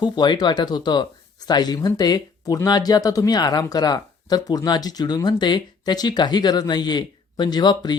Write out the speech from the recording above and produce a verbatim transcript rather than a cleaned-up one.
खूप वाईट वाटत होतं. सायली म्हणते, पूर्णाजी आता तुम्ही आराम करा. तर पूर्णाजी चिडून म्हणते, त्याची काही गरज नाहीये. पण जेव्हा प्रिया.